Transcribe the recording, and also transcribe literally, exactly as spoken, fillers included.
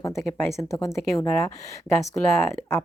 থেকে পাইছেন তখন থেকে ওনারা গাছগুলা।